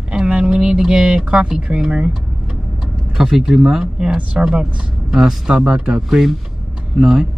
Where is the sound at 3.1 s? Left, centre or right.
Centre.